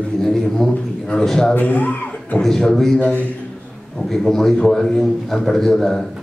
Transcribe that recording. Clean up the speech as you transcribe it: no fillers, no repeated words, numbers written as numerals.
Kirchnerismo y que no lo saben, o que se olvidan, o que, como dijo alguien, han perdido la